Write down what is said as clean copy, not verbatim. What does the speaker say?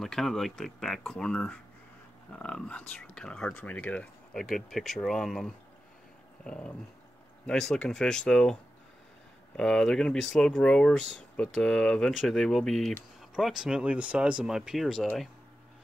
Kind of like the back corner. It's kind of hard for me to get a good picture on them. Nice looking fish though. They're going to be slow growers, but eventually they will be approximately the size of my Pearsi.